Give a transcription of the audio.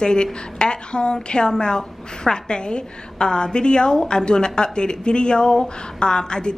Updated at-home caramel frappe video. I'm doing an updated video. I did